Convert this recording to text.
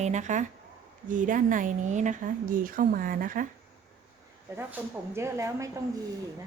นะคะ ยีด้านในนี้นะคะ ยีเข้ามานะคะ แต่ถ้าคนผมเยอะแล้วไม่ต้องยีนะ